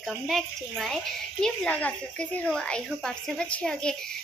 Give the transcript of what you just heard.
Welcome back to my new vlog. आप सब कैसे हो? I hope आप सब अच्छे होंगे।